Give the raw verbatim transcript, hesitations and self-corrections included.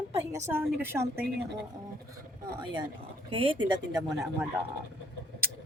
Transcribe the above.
Pahinga sa negosyante. Oo. Oo, ayan. Okay, tinda-tinda muna ang madam.